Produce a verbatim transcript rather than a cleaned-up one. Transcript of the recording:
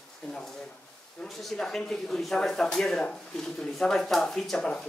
en la bodega. Yo no sé si la gente que utilizaba esta piedra y que utilizaba esta ficha para jugar.